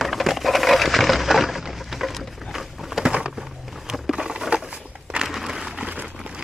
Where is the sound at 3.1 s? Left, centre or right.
Centre.